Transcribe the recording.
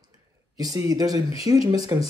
You see, there's a huge misconception.